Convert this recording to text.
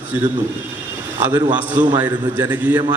ഇരുന്നു. അതൊരു വാസ്തവമായിരുന്നു. ജനകീയമായ.